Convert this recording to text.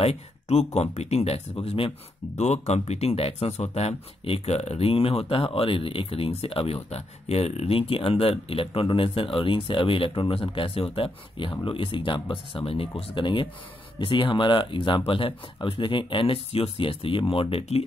By two competing direction, क्योंकि इसमें दो कॉम्पीटिंग डायरेक्शंस होता है, एक रिंग में होता है और एक रिंग से अवे होता है। ये रिंग के अंदर इलेक्ट्रॉन डोनेशन और रिंग से away electron donation कैसे होता है, ये हम लोग इस एग्जाम्पल से समझने की कोशिश करेंगे। जैसे ये हमारा एग्जाम्पल है। अब इसमें देखें NHCOCH, तो ये मॉडरेटली।